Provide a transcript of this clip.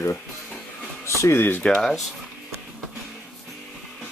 To see these guys.